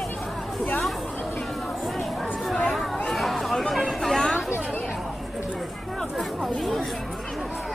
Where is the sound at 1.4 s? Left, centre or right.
Centre.